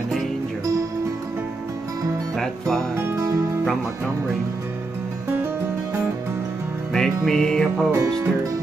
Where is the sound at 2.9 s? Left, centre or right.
Right.